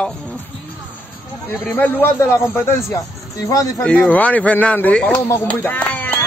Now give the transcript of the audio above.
Y primer lugar de la competencia, Ivani Fernández. Ivani Fernández. Paloma Macumbita.